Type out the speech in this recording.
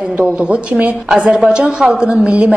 Olduğu kimi Azərbaycan xalqının milli.